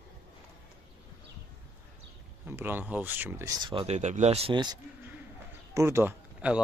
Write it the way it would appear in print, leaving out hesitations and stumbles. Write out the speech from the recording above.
Buranı hovuz kimi də istifadə edə bilərsiniz. Burada.